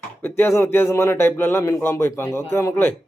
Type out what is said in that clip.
வித்தியாசம் வித்தியாசமான டைப்லலாம் மீன் குழம்பு வைப்பாங்க. ஓகே மக்களே.